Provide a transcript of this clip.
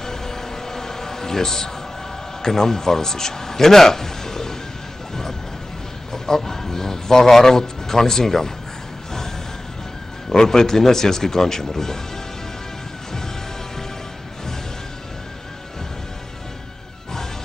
Ես գնամ, Վարոսիչ։ Գնա։ Վաղը առավոտ քանիսին գամ։ Որ պետք լինես, ես կկանչեմ, Ռուբեն։